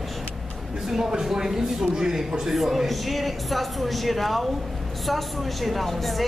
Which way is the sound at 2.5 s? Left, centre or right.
Centre.